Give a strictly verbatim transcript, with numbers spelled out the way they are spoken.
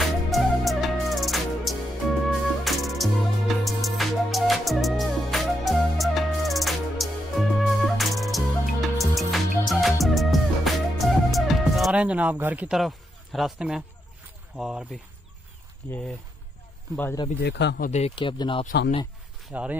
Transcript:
जा रहे हैं जनाब घर की तरफ रास्ते में, और भी ये बाजरा भी देखा और देख के अब जनाब सामने जा रहे हैं।